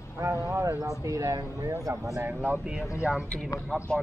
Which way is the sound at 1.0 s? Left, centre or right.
Right.